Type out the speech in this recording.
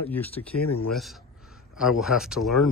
Used to canning with. I will have to learn.